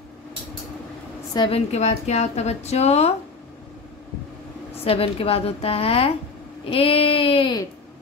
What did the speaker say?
7 के बाद क्या होता है बच्चों? 7 के बाद होता है 8।